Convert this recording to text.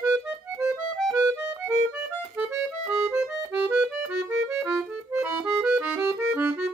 (no speech)